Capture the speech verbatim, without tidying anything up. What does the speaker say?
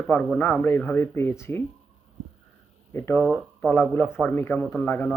পারবো না, আমরা এভাবেই পেয়েছি। এটাও তলাগুলো ফর্মিকা মতন লাগানো।